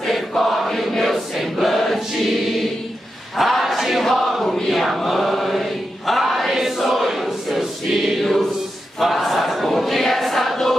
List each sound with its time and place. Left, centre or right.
0.4 s chant: centre
0.9 s choir: centre
4.0 s chant: centre
7.1 s choir: centre